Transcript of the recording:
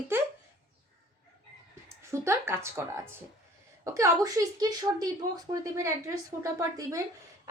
সুতার কাজ করা আছে। ওকে, অবশ্যই স্ক্রিনশট দিয়ে ইনবক্স করে দেবেন, address, phone number দিবেন।